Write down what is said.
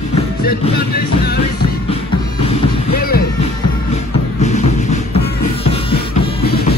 St. Patrick's RC. Follow.